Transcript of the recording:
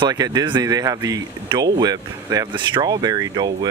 Like at Disney, they have the Dole Whip. They have the strawberry Dole Whip.